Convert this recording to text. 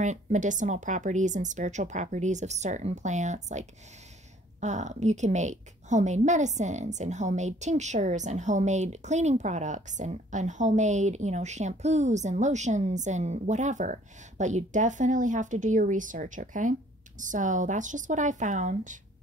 Medicinal properties and spiritual properties of certain plants. Like you can make homemade medicines and homemade tinctures and homemade cleaning products and homemade, you know, shampoos and lotions and whatever. But you definitely have to do your research, okay? So that's just what I found.